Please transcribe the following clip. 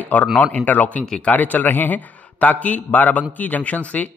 और non interlocking के कार्य चल रहे हैं, ताकि बाराबंकी जंक्शन से